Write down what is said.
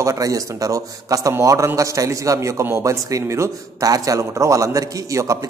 try చేస్తుంటారో, కాస్త మోడర్న్గా స్టైలిష్గా మీ యొక్క మొబైల్ స్క్రీన్ మీరు తయారు చేయాలనుకుంటారో వాళ్ళందరికీ ఈ యొక్క